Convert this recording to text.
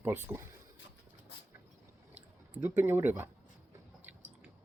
Polsku. Dupy nie urywa.